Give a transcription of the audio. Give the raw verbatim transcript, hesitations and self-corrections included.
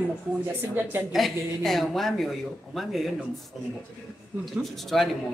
Mukunja, sijja kyaddyogerera. Omwami oyo omwami oyo nno mufumbo, twali mu.